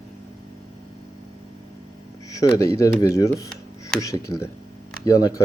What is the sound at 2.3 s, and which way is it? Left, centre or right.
Speech, centre.